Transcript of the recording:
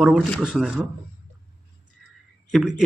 পরবর্তী প্রশ্ন দেখো।